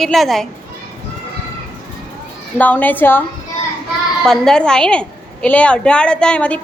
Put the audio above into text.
કેટલા થાય? 9 ને 6 15 થાય ને? એટલે 18 હતા, એમાંથી.